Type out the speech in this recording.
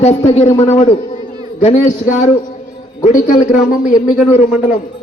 దస్తగిరి మనవడు గణేష్ గారు, గుడికల్ గ్రామం, ఎమ్మిగనూరు మండలం.